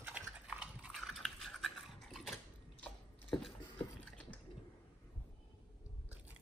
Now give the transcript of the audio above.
(no speech)